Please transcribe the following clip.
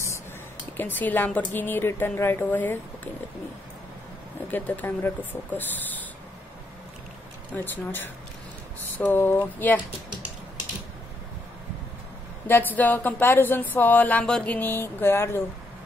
You can see Lamborghini written right over here. Okay, let me get the camera to focus. No, it's not. So yeah, that's the comparison for Lamborghini Gallardo.